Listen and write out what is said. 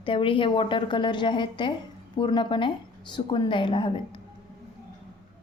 त्यावेळी हे water colour जे आहेत ते पूर्णपणे सुकून द्यायला हवेत.